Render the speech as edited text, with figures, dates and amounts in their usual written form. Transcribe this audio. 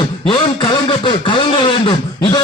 ஏன் கலங்க வேண்டும்? இதோ.